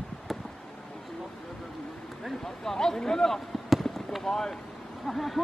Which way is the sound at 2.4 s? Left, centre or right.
Centre.